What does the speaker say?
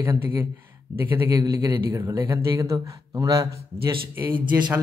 এখান থেকে দেখে দেখে এগুলিকে রেডি করে ফেলো। এখান থেকে কিন্তু তোমরা যে সালে।